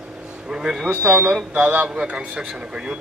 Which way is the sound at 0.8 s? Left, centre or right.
Right.